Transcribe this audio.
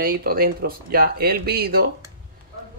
Dentro ya hervido.